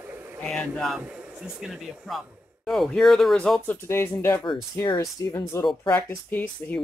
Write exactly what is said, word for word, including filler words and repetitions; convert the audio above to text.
And um, this is going to be a problem. So here are the results of today's endeavors. Here is Steven's little practice piece that he